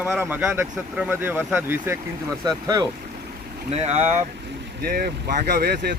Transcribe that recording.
અમારા મઘા નક્ષત્રમાં જે વરસાદ 20 ઇંચ વરસાદ થયો ને આ જે વાંગા વે છે.